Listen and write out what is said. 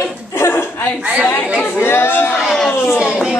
Exactly. Yeah.